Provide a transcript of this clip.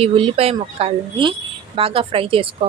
ఈ ఉల్లిపాయ ముక్కల్ని బాగా ఫ్రై చేసుకోవాలి.